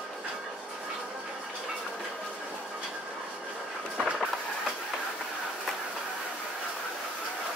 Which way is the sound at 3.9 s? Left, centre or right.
Centre.